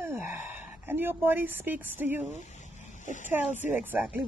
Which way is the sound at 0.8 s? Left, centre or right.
Right.